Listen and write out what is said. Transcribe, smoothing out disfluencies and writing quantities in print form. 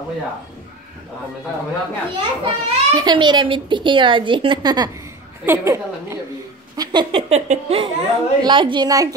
Voy a comenzar a Mire mi tío, la Gina. La Gina.